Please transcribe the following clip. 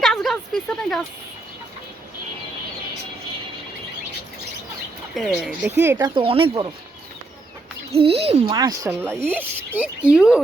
গাছ গাছ, পিছনে গাছ। দেখি, এটা তো অনেক বড়। ই মাশাল্লাহ, ইস কি কিউট।